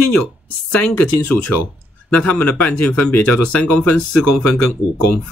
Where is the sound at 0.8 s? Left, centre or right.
Left.